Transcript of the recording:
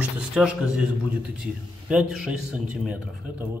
Что стяжка здесь будет идти 5-6 сантиметров. Это вот.